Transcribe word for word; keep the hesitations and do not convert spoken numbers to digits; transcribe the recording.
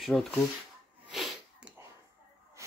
W środku.